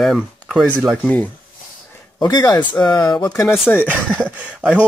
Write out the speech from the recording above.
Damn, crazy like me. Okay guys, what can I say? I hope.